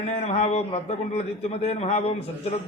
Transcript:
నమః. ఓం రత్నకుండల దీప్తిమతే నమః. ఓం సజ్జల.